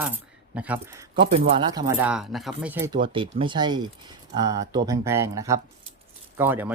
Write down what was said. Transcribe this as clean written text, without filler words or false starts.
างนะครับ ก็เป็นวาระธรรมดานะครับ ไม่ใช่ตัวติดไม่ใช่ ตัวแพงๆนะครับ ก็เดี๋ยวมา